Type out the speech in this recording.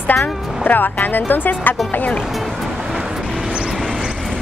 Están trabajando, entonces acompáñenme.